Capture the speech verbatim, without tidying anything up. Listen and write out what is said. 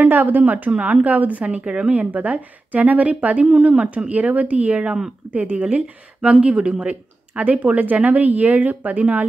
இரண்டாவது மற்றும் நான்காவது சனிக்கிழமை என்பதால் ஜனவரி பதிமூணு மற்றும் இருபத்தி ஏழாம் தேதிகளில் வங்கி விடுமுறை. அதே போல் ஜனவரி ஏழு, பதினாலு.